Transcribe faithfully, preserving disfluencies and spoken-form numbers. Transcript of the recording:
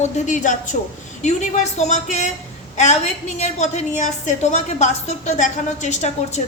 মধ্যে দিয়ে যাচ্ছ। ইউনিভার্স তোমাকে অ্যাওয়েকনিংয়ের পথে নিয়ে আসছে, তোমাকে বাস্তবটা দেখানোর চেষ্টা করছে।